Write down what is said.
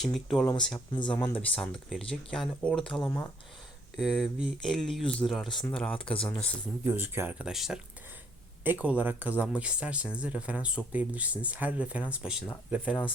Kimlik doğrulaması yaptığınız zaman da bir sandık verecek. Yani ortalama bir 50-100 lira arasında rahat kazanırsınız gibi gözüküyor arkadaşlar. Ek olarak kazanmak isterseniz de referans toplayabilirsiniz. Her referans başına referans